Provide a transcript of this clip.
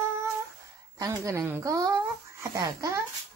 담그는 거 하다가.